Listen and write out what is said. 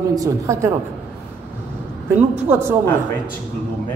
Mențiuni. Hai, te rog. Păi nu poți, omule. Aveți glume.